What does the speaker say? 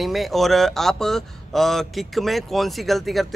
में और आप किक में कौन सी गलती करते?